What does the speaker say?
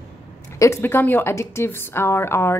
It's become your addictive or